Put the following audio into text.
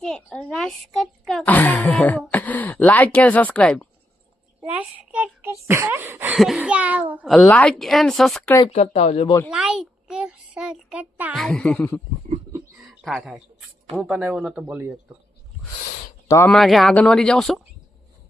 Like and subscribe. Like and subscribe. Like and subscribe કરતા આવજો, બોલ. લાઈક કરતા આવજો. થાય થાય, હું પણ એવો નતો બોલી શકતો. તો હમણાં ક્યાં આંગણવાડી જાવ છો?